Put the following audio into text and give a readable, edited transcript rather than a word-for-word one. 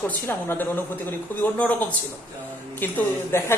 করছিলাম, ওনাদের অনুভূতিগুলি খুবই অন্যরকম ছিল। কিন্তু দেখা